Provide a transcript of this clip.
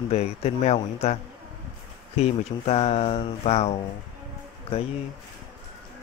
Về tên mail của chúng ta khi mà chúng ta vào cái.